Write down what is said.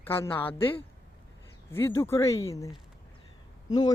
Канади від України. Ну,